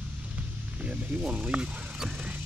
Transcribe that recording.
Yeah, but he want to leave.